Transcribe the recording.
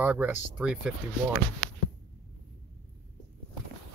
Progress 351.